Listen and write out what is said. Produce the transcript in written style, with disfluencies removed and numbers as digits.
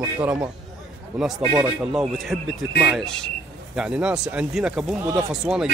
محترمه وناس تبارك الله وبتحب تتمعش. يعني ناس عندنا كوم امبو ده فصوانه.